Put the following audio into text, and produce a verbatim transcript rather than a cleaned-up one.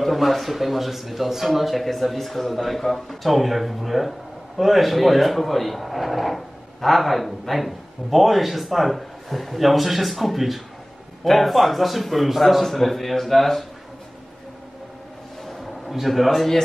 Tu masz, słuchaj, możesz sobie to odsunąć, jak jest za blisko, za daleko. Czemu mi tak wibruje? O, ja się boję. Powoli. Dawaj mu, daj mu. Boję się, stary. Ja muszę się skupić. O Teraz fuck, za szybko już, za szybko. Prawo sobie wyjeżdżasz. Gdzie teraz? No i jest.